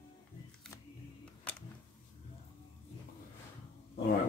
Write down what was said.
All right,